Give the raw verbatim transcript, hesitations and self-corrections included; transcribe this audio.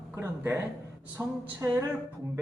그런데 성체를 분배